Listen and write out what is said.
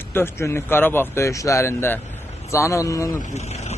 44 günlük Qarabağ döyüşlərində canını.